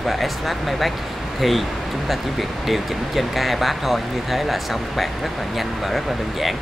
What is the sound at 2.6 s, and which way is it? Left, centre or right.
Speech, centre.